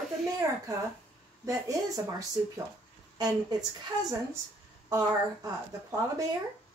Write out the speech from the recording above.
America that is a marsupial, and its cousins are the koala bear.